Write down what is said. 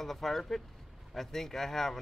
The fire pit. I think I have